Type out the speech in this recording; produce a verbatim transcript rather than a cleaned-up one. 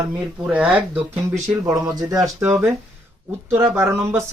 মিরপুর এক দক্ষিণ বিশিল বড় মসজিদে আসতে হবে, উত্তরা বারো নম্বর।